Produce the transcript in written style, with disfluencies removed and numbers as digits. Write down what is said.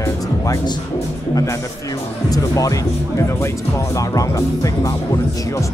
To the legs, and then a few to the body in the later part of that round. I think that would have just